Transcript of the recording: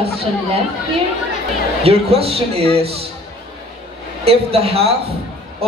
Question left here. Your question is, if the half